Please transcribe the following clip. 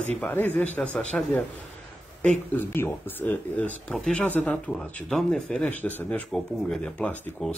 Zanzibarezii ăștia sunt așa de bio, protejează natura. Ce Doamne ferește să mergi cu o pungă de plastic, cu un